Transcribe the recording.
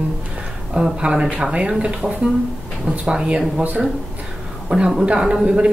Parlamentariern getroffen, und zwar hier in Brüssel, und haben unter anderem über die